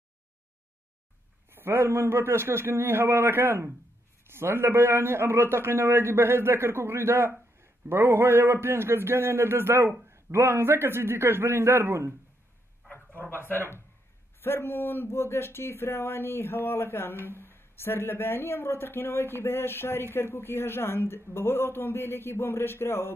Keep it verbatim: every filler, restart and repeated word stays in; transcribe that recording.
فەرموون بۆ پێشکەشکردنی هەواڵەکان. سەر لە بەیانی ئەمڕۆ تەقینەوەیەکی بەهێز لە کەرکوک ڕوویدا، بەو هۆیەوە پێنج کەس گیانیان لەدەستدا و دوانزە کەسی دیکەش بریندار بوون. قوڕ بەسەرم. فەرموون بۆ گەشتی فراوانی هەواڵەکان. سەر لە بەیانی ئەمڕۆ تەقینەوەیەکی بەهێز شاری کەرکوکی هەژاند بەهۆی ئۆتۆمبیلێکی بۆمبڕێژکراوە.